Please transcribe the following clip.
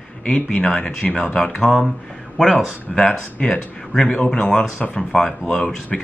8b9@gmail.com. What else? That's it. We're going to be opening a lot of stuff from Five Below just because